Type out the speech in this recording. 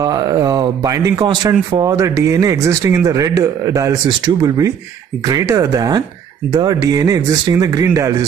binding constant for the DNA existing in the red dialysis tube will be greater than the DNA existing in the green dialysis.